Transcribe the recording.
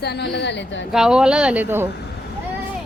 गाववाला झाले तो.